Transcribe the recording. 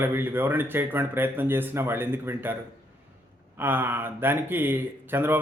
వీళ్ళు వివరణ ఇచ్చేటువంటి ప్రయత్నం చేసినా వాళ్ళు ఎందుకు వింటారు? దానికి చంద్రబాబు.